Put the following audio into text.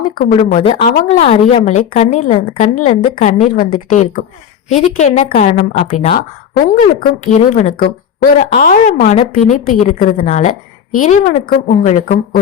கும்பிடும் போது அவங்கள அறியாமலே கண்ணுல இருந்து கண்ணீர் வந்துகிட்டே இருக்கும். இதுக்கு என்ன காரணம் அப்படின்னா, உங்களுக்கும் இறைவனுக்கும் ஒரு ஆழமான பிணைப்பு இருக்கிறதுனால இறைவனுக்கும் உங்களுக்கும்.